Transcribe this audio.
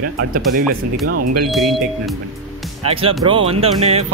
அடுத்த பதிவில் சந்திக்கலாம். உங்கள் கிரீன் டெக் நண்பன். ஆக்சுவலாக ப்ரோ வந்த உடனே.